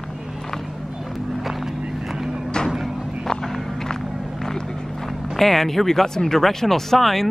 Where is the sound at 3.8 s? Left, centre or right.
Centre.